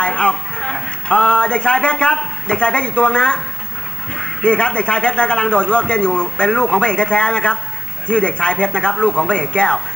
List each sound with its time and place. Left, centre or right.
0.0 s a man's voice: left